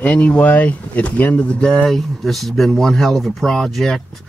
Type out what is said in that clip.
Anyway, at the end of the day, this has been one hell of a project.